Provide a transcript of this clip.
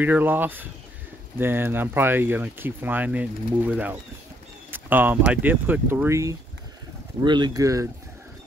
Breeder loft, then I'm probably gonna keep flying it and move it out. I did put three really good